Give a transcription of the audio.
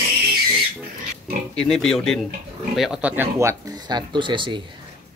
Ini Biodin, supaya ototnya kuat, 1 cc.